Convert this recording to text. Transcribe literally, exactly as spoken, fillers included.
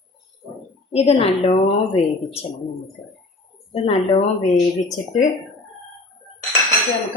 ഇത് നല്ലോണം വേവിച്ചണം നമുക്ക്. ഇത് നല്ലോണം വേവിച്ചിട്ട് ഇത് നമുക്ക്.